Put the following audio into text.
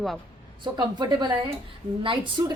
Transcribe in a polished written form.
Wow. So comfortable आहे, night सूट.